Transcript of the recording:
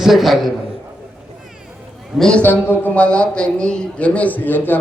पैसे खाले म्हणे. मी सांगतो तुम्हाला, त्यांनी MS यांच्या.